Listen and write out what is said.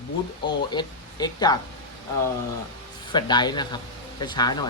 Boot OS X จาก แฟลชไดรฟ์นะครับ จะช้าหน่อย